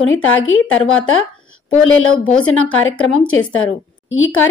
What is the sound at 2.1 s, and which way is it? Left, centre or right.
Speech, centre.